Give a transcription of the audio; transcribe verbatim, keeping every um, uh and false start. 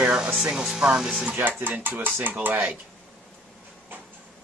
A single sperm is injected into a single egg.